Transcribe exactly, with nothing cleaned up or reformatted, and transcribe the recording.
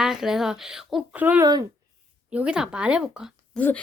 그래서 어 그러면 여기다 말해볼까? 무슨.